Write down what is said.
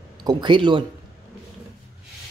Cũng khít luôn.